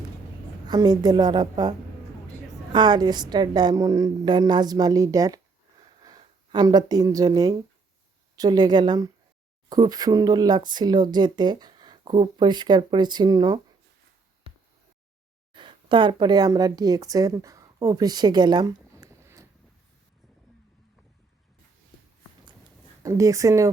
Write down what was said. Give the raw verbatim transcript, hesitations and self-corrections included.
আমি দেলোয়ারাপা আর star diamond Nazma leader, আমরা তিনজনেই চলে গেলাম। খুব সুন্দর লাগছিল যেতে, খুব পরিষ্কার পরিচ্ছন্ন। তারপরে আমরা ডিএক্সএন অফিসে গেলাম। ডিএক্সএন।